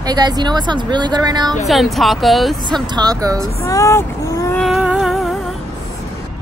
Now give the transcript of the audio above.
Hey guys, you know what sounds really good right now? Some tacos. Some tacos. Tacos.